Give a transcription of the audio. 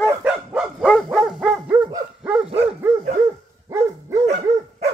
(no speech)